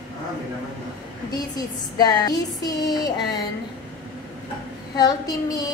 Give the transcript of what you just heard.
Ah, may laman na. This is the easy and healthy meal.